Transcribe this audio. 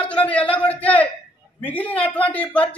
ఎల్లగొడితే మిగిలినటువంటి బడ్జెట్.